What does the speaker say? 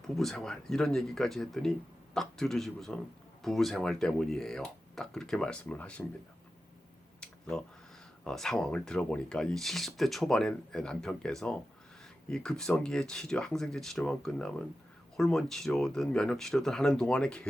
부부생활 이런 얘기까지 했더니 딱 들으시고서는 부부생활 때문이에요. 딱 그렇게 말씀을 하십니다. 그래서 상황을 들어보니까 이 70대 초반의 남편께서 이 급성기의 치료, 항생제 치료만 끝나면 호르몬 치료든 면역 치료든 하는 동안에